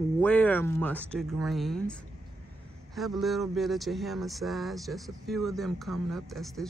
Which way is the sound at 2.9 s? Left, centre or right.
Centre.